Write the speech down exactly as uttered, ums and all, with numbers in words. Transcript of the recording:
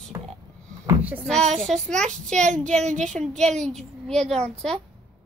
Za szesnaście dziewięćdziesiąt dziewięć w Biedronce.